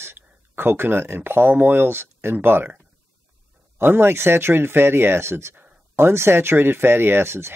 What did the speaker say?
coconut and palm oils, and butter. Unlike saturated fatty acids, unsaturated fatty acids